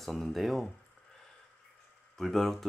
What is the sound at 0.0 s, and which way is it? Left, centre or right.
Speech, centre.